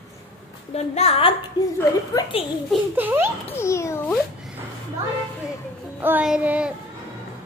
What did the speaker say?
Your neck is very pretty. Thank you. Not pretty. और।